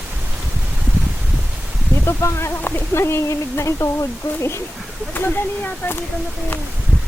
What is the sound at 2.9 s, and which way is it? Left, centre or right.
Speech, left.